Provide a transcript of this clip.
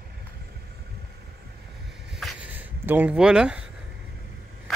Donc voilà.